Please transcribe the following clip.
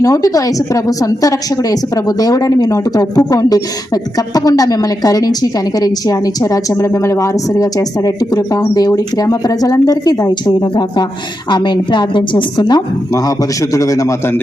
నోటితో యేసుప్రభు సొంత రక్షకుడు యేసుప్రభు దేవుడని మీ నోటితో ఒప్పుకోండి. తప్పకుండా మిమ్మల్ని కరుణించి కనికరించి ఆ నిత్య రాజ్యంలో మిమ్మల్ని వారసులుగా చేస్తాడు. ఎట్టి కృప దేవుడి గ్రామ ప్రజలందరికీ దయచేయునుగాక. ఆమేన్. ప్రార్థన చేసుకుందాం. మహాపరిశుద్ధుడైన మా తండ్రి.